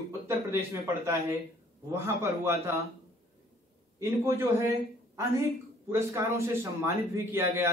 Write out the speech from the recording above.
उत्तर प्रदेश में पड़ता है, वहां पर हुआ था। इनको जो है अनेक पुरस्कारों से सम्मानित भी किया गया।